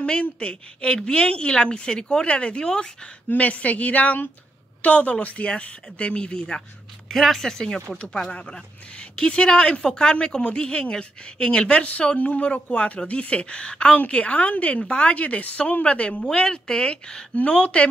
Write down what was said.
El bien y la misericordia de Dios me seguirán todos los días de mi vida. Gracias, Señor, por tu palabra. Quisiera enfocarme, como dije, en el verso número 4. Dice, aunque ande en valle de sombra de muerte, no temeré.